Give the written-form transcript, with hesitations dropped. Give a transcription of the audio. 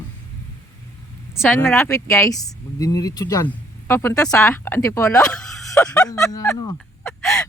Saan malapit, guys? Magdiniritso dyan. Papunta sa Antipolo? Diyan na ano.